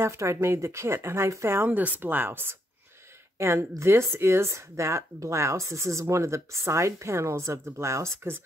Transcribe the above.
After I'd made the kit, and I found this blouse. And this is that blouse. This is one of the side panels of the blouse, because